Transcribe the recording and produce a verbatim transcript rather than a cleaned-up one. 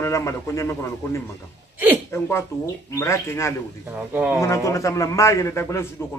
La male ko ɲɛmɛ kɔnɔ ko ni man kan. E n ko a to mara kɛɲa le o di. Mana to na tamla maa yɛlɛ dagbɛlɛ su do kɔnɔ.